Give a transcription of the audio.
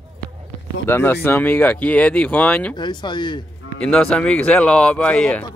Da nossa amiga aqui, Edivânio. É isso aí. E nosso amigo Zé Lobo aí.